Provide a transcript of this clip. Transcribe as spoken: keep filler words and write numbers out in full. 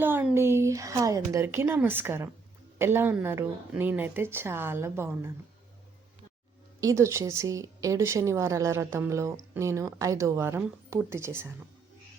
Hello అండి, hi, అందరికీ నమస్కారం. ఎలా ఉన్నారు? నేనైతే చాలా బాగున్నాను. ఇది వచ్చేసి ఏడు శనివారాల వ్రతంలో నేను ఐదో వారం పూర్తి చేశాను.